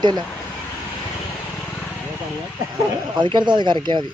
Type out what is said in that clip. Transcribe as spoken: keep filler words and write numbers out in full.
ഇല്ല, പതുക്കെ എടുത്താൽ മതി, കറക്കിയാൽ മതി.